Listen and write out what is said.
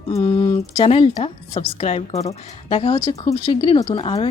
চ্যানেলটা সাবস্ক্রাইব করো। দেখা হচ্ছে খুব শীঘ্রই নতুন আরও।